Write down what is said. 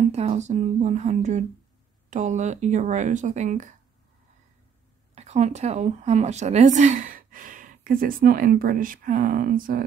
$1,100 euros, I think. I can't tell how much that is because it's not in British pounds, so.